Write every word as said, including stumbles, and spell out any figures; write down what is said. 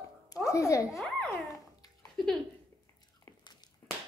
Scissors.